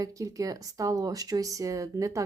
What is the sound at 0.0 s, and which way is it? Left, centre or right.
Speech, right.